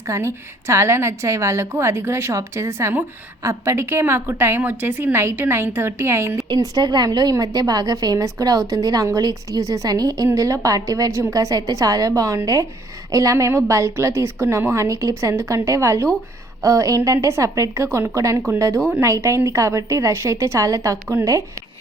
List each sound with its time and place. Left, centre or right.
0.1 s a woman's voice: right
6.5 s a woman's voice: right
10.3 s a woman's voice: right
17.8 s a woman's voice: right